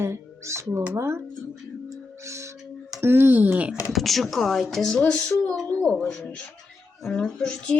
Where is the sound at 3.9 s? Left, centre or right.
Centre.